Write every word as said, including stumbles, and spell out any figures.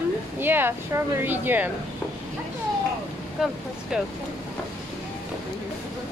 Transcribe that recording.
Yeah, strawberry jam. Okay. Come, let's go.